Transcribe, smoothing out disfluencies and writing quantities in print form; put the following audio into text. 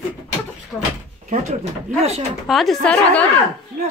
Getirdim. İn aşağı. Hadi Serhat hadi.